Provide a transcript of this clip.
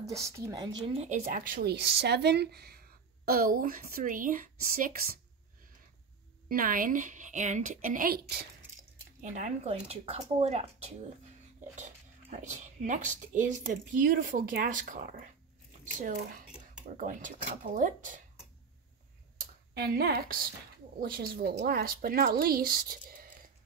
The steam engine is actually 7, 0, 3, 6, 9, and an 8. And I'm going to couple it up to it. All right, next is the beautiful gas car. So we're going to couple it. And next, which is the last but not least,